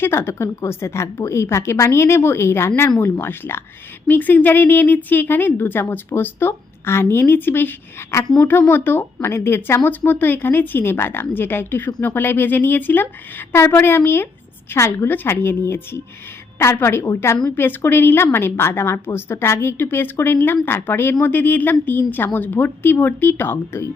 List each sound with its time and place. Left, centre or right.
0.0 s a woman's voice: left
17.6 s a woman's voice: left